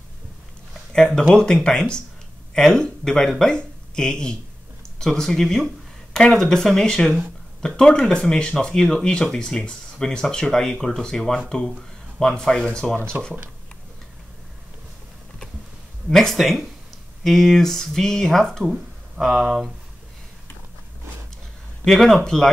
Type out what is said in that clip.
The whole thing times L divided by AE. So this will give you kind of the deformation, the total deformation of each of these links when you substitute I equal to say 1, 2, 1, 5 and so on and so forth. Next thing is we have to, we are going to apply